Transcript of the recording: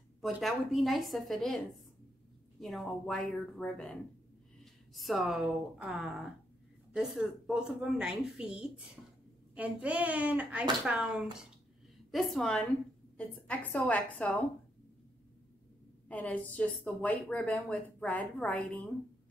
But that would be nice if it is, you know, a wired ribbon. So this is both of them 9 feet. And then I found this one. It's XOXO. And it's just the white ribbon with red writing.